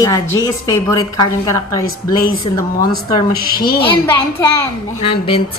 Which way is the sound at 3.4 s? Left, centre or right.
Left.